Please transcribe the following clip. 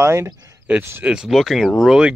It's looking really